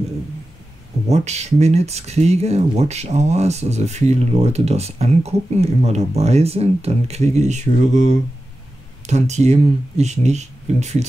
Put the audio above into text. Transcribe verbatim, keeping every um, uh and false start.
Watch Minutes kriege, Watch Hours, also viele Leute das angucken, immer dabei sind, dann kriege ich höhere Tantiemen, ich nicht, bin viel